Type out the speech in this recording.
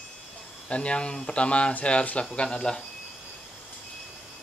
Dan yang pertama saya harus lakukan adalah